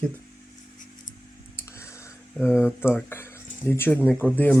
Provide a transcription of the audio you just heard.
Так, лічильник 1.